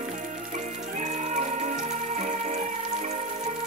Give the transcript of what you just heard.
(no speech)